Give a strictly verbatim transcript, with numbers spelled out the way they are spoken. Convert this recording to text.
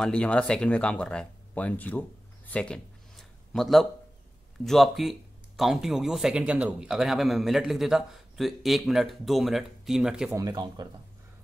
लीजिए हमारा सेकंड में काम कर रहा है, point zero second, मतलब जो आपकी काउंटिंग होगी वो सेकंड के अंदर होगी। अगर यहाँ पे मैं मिनट लिख देता तो एक मिनट, दो मिनट, तीन मिनट के फॉर्म में काउंट करता।